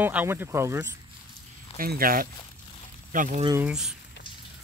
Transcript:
I went to Kroger's and got Dunkaroos.